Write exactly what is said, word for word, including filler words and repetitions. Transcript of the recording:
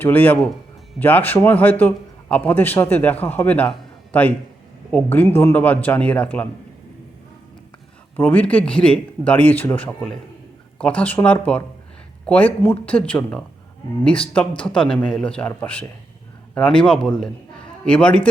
চলে যাব, যার সময় হয়তো আপনাদের সাথে দেখা হবে না, তাই অগ্রিম ধন্যবাদ জানিয়ে রাখলাম। প্রবীরকে ঘিরে দাঁড়িয়েছিল সকলে। কথা শোনার পর কয়েক মুহূর্তের জন্য নিস্তব্ধতা নেমে এলো চারপাশে। রানিমা বললেন, এ বাড়িতে।